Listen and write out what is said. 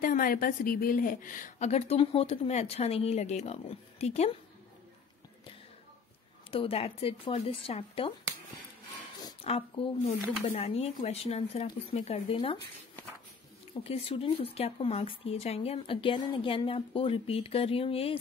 हमारे पास रीबेल है, अगर तुम हो तो तुम्हें अच्छा नहीं लगेगा वो, ठीक है। तो that's it for this chapter. आपको नोटबुक बनानी है, क्वेश्चन आंसर आप उसमें कर देना। ओके स्टूडेंट्स, उसके आपको मार्क्स दिए जाएंगे। Again and again मैं आपको रिपीट कर रही हूँ ये।